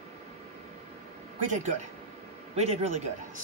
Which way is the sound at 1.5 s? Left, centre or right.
Right.